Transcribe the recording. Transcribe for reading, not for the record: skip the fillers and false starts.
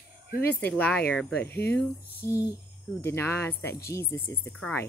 Who is the liar but he who denies that Jesus is the Christ?